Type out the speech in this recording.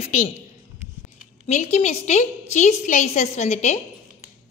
15. Milky Mist cheese slices வந்துட்டு.